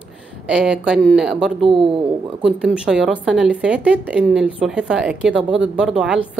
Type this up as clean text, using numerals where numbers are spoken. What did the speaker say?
كان برضو كنت مشيراه السنة اللي فاتت ان السلحفه كده باضت برضو على.